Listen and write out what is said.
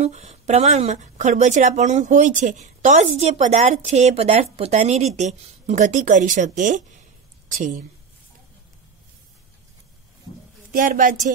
પ્રમાણમાં ખડબચડાપણું હોય છે, તો જ જે પદાર્થ છે એ પદાર્થ પોતાની રીતે ગતિ કરી શકે છે. ત્યારબાદ છે.